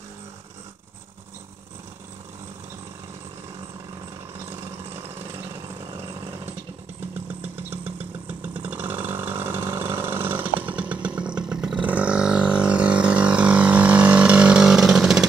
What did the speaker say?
(no speech)